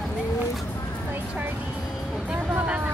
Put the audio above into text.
Bye, Charlie. Bye-bye.